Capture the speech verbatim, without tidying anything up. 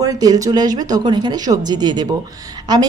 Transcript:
পরে তেল চলে আসবে, তখন এখানে সবজি দিয়ে দেব। আমি।